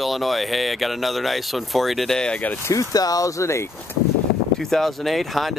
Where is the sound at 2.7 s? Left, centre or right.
Left.